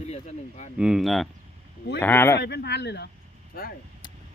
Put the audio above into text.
ฉลี่ยสัก1,000 อ่ะ ปุ๋ย หาแล้ว ใส่เป็นพันเลยเหรอ ใช่